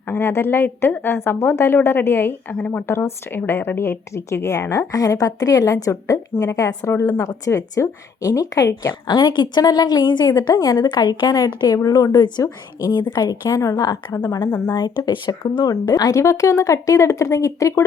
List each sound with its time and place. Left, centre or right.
0.1 s a woman's voice: left
2.6 s a woman's voice: centre
2.8 s a woman's voice: left
9.0 s a woman's voice: left
10.5 s a woman's voice: left
10.8 s a woman's voice: left
11.9 s a woman's voice: left
13.5 s a woman's voice: left
14.5 s a woman's voice: left
14.8 s a woman's voice: left
16.2 s a woman's voice: left